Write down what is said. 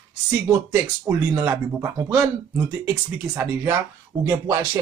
Si gon tèks ou li nan Labib ou pa konprann, nou te eksplike sa deja, ou gen pou al chèche.